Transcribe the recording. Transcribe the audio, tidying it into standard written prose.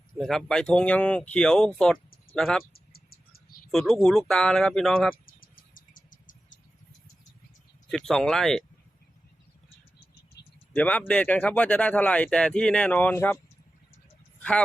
นะครับใบธงยังเขียวสดนะครับ สุดลูกหูลูกตาเลยครับพี่น้องครับ 12 ไร่ เดี๋ยวมาอัปเดตกันครับว่าจะได้เท่าไหร่แต่ที่แน่นอนครับ ข้าว